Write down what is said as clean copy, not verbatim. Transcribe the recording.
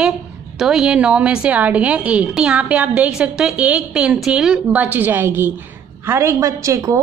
तो ये 9 में से 8 गए 1। यहाँ पे आप देख सकते हो एक पेंसिल बच जाएगी हर एक बच्चे को।